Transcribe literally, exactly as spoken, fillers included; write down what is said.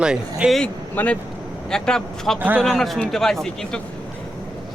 নাই। এই মানে একটা শব্দ তো আমরা শুনতে পাইছি, কিন্তু।